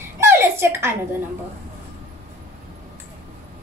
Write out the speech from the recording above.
Now let's check another number.